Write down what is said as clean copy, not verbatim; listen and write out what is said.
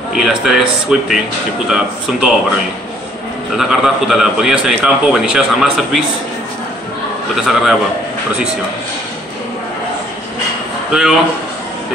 Y las tres Whiptail, que puta, son todo para mí. O sea, esta carta, puta, la ponías en el campo, benishas a Masterpiece. Puta, esa carta era prosísima. Luego,